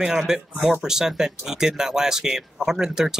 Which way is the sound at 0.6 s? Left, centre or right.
Centre.